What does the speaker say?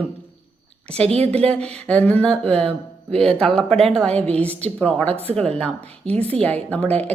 ശരീരത്തിൽ നിന്ന് തള്ളപ്പെടേണ്ടതായ വേസ്റ്റ് പ്രോഡക്ട്സുകളെല്ലാം ഈസിയായി നമ്മുടെ